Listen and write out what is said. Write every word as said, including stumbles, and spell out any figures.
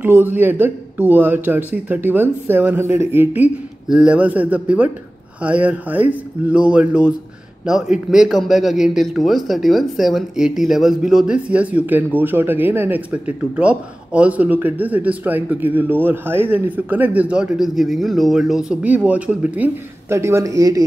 Closely at the two hour chart. See thirty-one seven hundred eighty levels as the pivot, higher highs, lower lows. Now it may come back again till towards thirty-one seven eighty levels. Below this, yes, you can go short again and expect it to drop. Also look at this, it is trying to give you lower highs, and if you connect this dot, it is giving you lower lows. So be watchful between thirty-one eight.